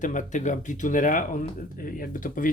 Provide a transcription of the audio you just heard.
Temat tego amplitunera, on, jakby to powiedzieć,